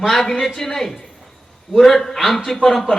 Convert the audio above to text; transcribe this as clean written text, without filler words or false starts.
मागण्याची नाही, उलट आमची परंपरा.